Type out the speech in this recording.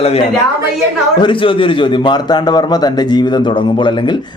ഒരു ചോദ്യം. മാർത്താണ്ഡവർമ്മ തന്റെ ജീവിതം തുടങ്ങുമ്പോൾ അല്ലെങ്കിൽ